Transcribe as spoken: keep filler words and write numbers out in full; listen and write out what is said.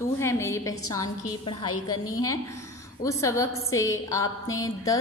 तू है मेरी पहचान की पढ़ाई करनी है। उस सबक से आपने दस।